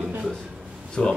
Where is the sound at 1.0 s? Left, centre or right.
Centre.